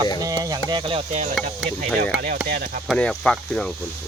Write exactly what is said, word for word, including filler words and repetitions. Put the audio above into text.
แน่อย่างแรกก็แล้วแต่เราจะเฮ็ดให้แล้วก็แล้วแต่นะครับ แผนกฟักพี่น้องคุณ